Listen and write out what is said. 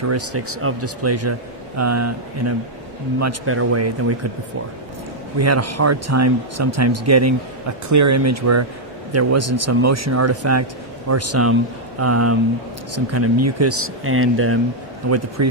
Characteristics of dysplasia in a much better way than we could before. We had a hard time sometimes getting a clear image where there wasn't some motion artifact or some kind of mucus, and with the